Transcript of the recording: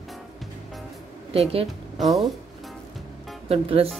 Take it out. You can press.